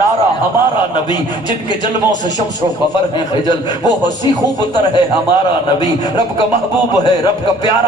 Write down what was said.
हमारा नबी, जिनके जलवों से शम्सो कमर है खिजल, वो हसी खूब तर है हमारा नबी। रब का महबूब है, रब का प्यारा।